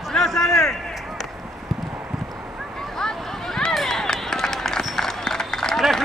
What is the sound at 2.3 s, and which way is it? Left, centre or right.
Boat, centre.